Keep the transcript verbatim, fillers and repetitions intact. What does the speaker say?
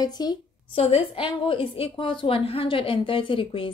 So this angle is equal to one hundred and thirty degrees.